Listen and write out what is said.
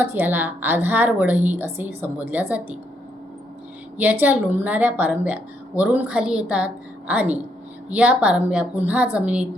याला आधारवडही असे संबोधल्या जाते. याच्या लोंबणाऱ्या पारंब्या वरून खाली येतात आणि या पारंब्या पुन्हा जमिनीत.